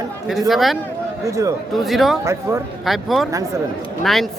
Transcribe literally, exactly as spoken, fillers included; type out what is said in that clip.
Three seven two zero two zero five four five four nine seven. Nine.